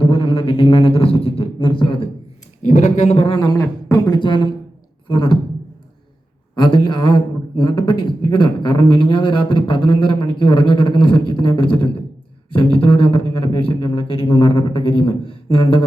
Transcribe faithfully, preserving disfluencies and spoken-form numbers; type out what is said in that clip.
അതുപോലെ നമ്മളെ billing manager Sujith, Mirsad, ഇവരൊക്കെ എന്ന് പറഞ്ഞാൽ നമ്മൾ എപ്പം വിളിച്ചാലും ഫോൺ എടുക്കും. അതിൽ ആ നടപടി സ്പീഡാണ്. കാരണം മിനിഞ്ഞാന്ന് രാത്രി പതിനൊന്നര മണിക്ക് ഉറങ്ങി കിടക്കുന്ന ഷംജിത്തിനെ വിളിച്ചിട്ടുണ്ട്. ഷംജിത്തിനോട് ഞാൻ പറഞ്ഞു, ഇങ്ങനെ പേഷ്യന്റ് നമ്മളെ കരീമ, മരണപ്പെട്ട കരീമ ഇങ്ങനെ ഉണ്ടെന്ന്.